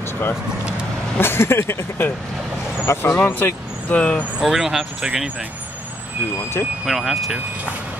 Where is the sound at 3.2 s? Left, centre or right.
Left.